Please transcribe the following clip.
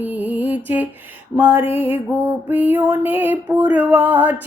છે, મારે ગોપીઓને પૂરવા.